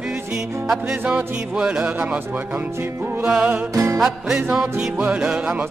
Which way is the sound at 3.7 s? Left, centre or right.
Right.